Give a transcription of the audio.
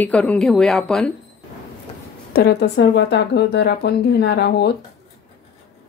करून घेऊया आपण. तर आता सर्वात अगोदर आपण घेणार आहोत.